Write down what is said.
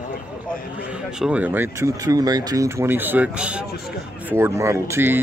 So yeah, 922 1926 Ford Model T.